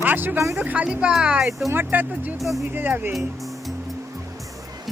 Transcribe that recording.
আসুক, আমি তো খালি পাই, তোমারটা তো জুতো ভিজে যাবে।